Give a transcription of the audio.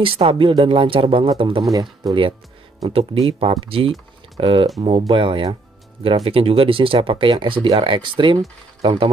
Stabil dan lancar banget teman-teman ya. Tuh lihat untuk di PUBG Mobile ya. Grafiknya juga di sini saya pakai yang SDR Extreme. Teman-teman.